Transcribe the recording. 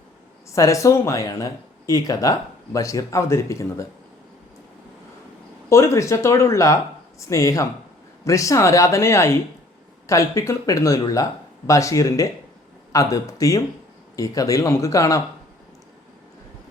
സരസവുമായാണ് ഈ കഥ ബഷീർ അവതരിപ്പിക്കുന്നത്. ഒരു വൃക്ഷത്തോടുള്ള സ്നേഹം വൃക്ഷാരാധനയായി കൽപ്പിക്കപ്പെടുന്നതിലുള്ള ബഷീറിന്റെ അതൃപ്തിയും ഈ കഥയിൽ നമുക്ക് കാണാം.